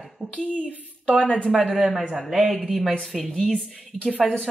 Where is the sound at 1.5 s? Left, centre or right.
Centre.